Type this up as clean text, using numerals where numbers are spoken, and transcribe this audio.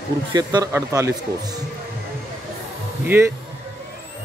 कुरुक्षेत्र 48 कोस। ये।